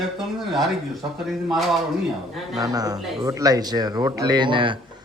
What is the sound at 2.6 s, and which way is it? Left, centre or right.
Speech, centre.